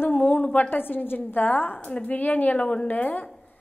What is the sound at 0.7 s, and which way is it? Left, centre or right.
A woman's voice, left.